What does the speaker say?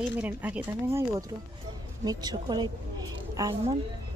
Y miren, aquí también hay otro. Milk Chocolate Almond.